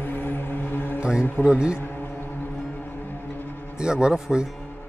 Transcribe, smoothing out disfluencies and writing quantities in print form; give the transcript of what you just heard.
Tá indo por ali. E agora foi.